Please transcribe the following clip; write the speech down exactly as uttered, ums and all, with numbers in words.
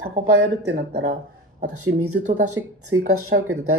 タコパやるってなったら、私水とだし追加しちゃうけど大